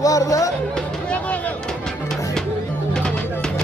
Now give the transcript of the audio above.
Guarda.